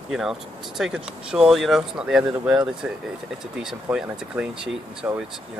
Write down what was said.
To take a draw, it's not the end of the world. It's a decent point and it's a clean sheet, and so it's, you